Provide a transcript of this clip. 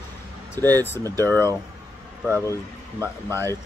Today it's the Maduro, probably my